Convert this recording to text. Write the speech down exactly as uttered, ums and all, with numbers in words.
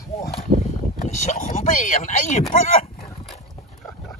哇，小红背也来一波。